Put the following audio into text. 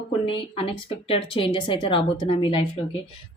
కొన్ని unexpected changes అయితే రాబోతున్నాయి మీ లైఫ్లోకి.